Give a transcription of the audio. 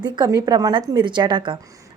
कमी प्रमाणात मिरच्या टाका.